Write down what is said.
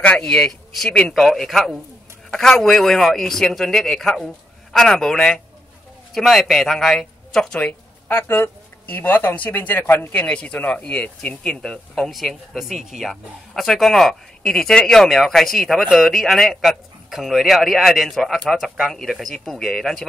佮伊的适应度会较有，啊，较有的话吼，伊生存力会较有。啊，若无呢，这摆的病虫害足济，啊，阁伊无法度适应这个环境的时阵吼，伊会真紧就往生，就死去啊。啊，所以讲吼，伊伫这个幼苗开始，差不多你按呢共囥落了，你爱连续压头10工，伊就开始布芽。咱这。